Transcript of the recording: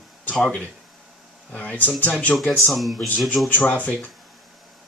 target it. All right. Sometimes you'll get some residual traffic.